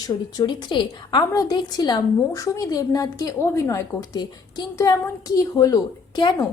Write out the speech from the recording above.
চরিত্রে আমরা দেখছিলাম মৌসুমী দেবনাথকে অভিনয় করতে, কিন্তু এমন কি হলো, কেন?